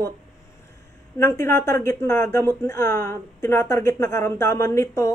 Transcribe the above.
Ng tinatarget na gamot, tinatarget na karamdaman nito.